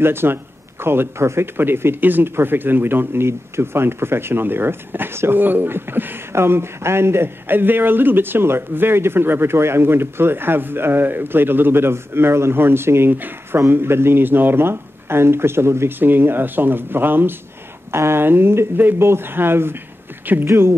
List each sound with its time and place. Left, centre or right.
0.0 s a man's voice: right
16.0 s a man's voice: right